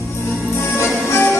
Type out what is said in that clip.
(no speech)